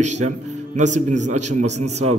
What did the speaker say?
İşlem nasibinizin açılmasını sağlar.